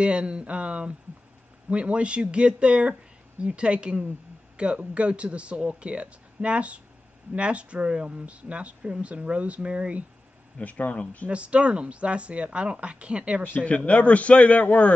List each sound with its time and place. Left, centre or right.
0.0 s speech: right
10.6 s speech: left
11.2 s speech: right
13.5 s a man's voice: left